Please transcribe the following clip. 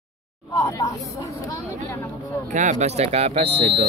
Ca basta che la passa e gol.